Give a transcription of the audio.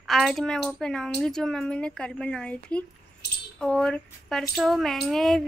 आज मैं वो पहनाऊंगी जो मम्मी ने कल बनाई थी। और परसों मैंने।